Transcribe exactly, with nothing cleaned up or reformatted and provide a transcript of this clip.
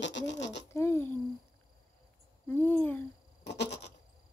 Little thing. Yeah.